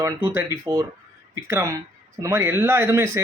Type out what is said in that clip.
234, Vikram, இந்த மாதிரி எல்லா இதுவுமே.